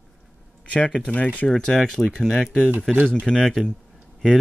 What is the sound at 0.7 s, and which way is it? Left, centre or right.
Speech, left.